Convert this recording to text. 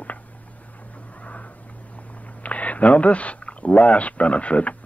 Now, this last benefit